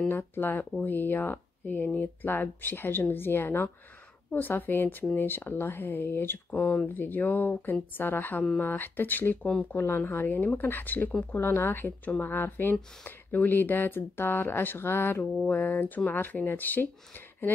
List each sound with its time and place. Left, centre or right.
0.1 s a woman's voice: left
9.8 s a woman's voice: left